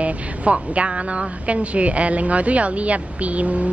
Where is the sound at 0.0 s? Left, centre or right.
Right.